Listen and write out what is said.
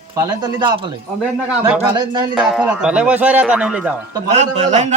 ભલે તો લીધા ભલે. અમે ના કામ. ભલે નહીં લીધા ભલે. ભલે વસવાર્યા હતા, નહીં લીધા. તો ભલે. ભલે.